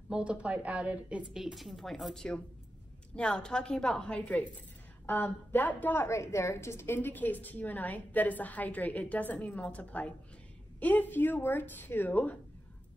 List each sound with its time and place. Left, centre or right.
0.1 s a woman's voice: centre
1.3 s a woman's voice: centre
3.2 s a woman's voice: centre
5.9 s a woman's voice: left